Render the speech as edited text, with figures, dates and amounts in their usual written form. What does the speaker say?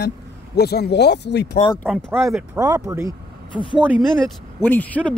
Was unlawfully parked on private property for 40 minutes when he should have